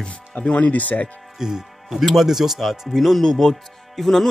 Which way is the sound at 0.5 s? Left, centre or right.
Left.